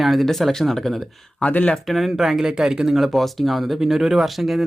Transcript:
ഇതിന്റെ സെലക്ഷൻ നടക്കുന്നത്. ആദ്യം ലെഫ്റ്റനൻറ്റ് റാങ്കിലേക്കായിരിക്കും നിങ്ങൾ പോസ്റ്റിംഗ് ആവുന്നത്. പിന്നെ ഒരു വർഷം കഴിഞ്ഞ.